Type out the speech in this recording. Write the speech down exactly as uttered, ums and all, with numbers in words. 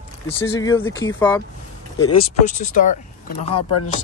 This is a view of the key fob. It is push to start. Gonna hop right inside.